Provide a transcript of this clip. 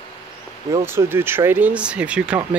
We also do trade-ins. If you can't make